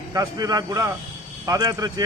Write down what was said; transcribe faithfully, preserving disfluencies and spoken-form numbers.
కాశ్మీర్ దాకా కూడా పాదయాత్ర.